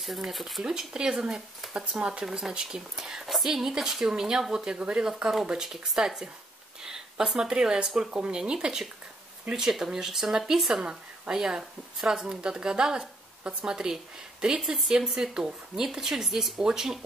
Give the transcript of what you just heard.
У меня тут ключ отрезанный, подсматриваю значки. Все ниточки у меня, вот я говорила, в коробочке. Кстати, посмотрела я, сколько у меня ниточек. В ключе-то у меня же все написано, а я сразу не догадалась подсмотреть. 37 цветов. Ниточек здесь очень.